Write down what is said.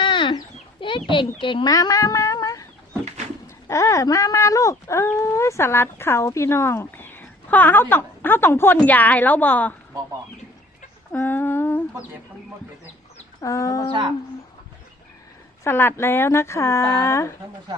เจ๊เก่งเก่งมามามามา เออ มามาลูก เอ้ยสลัดเขาพี่น้อง พ่อเขาต้องพ่นยาให้เราบอ บอก เออ บ่เจ็บมันบ่เจ็บเลย เออ ธรรมชาติ สลัดแล้วนะคะ ธรรมชาติ